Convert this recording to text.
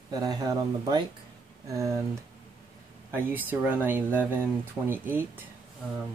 that I had on the bike, and I used to run a 1128.